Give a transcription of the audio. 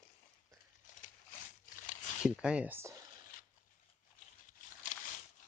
Kilka jest.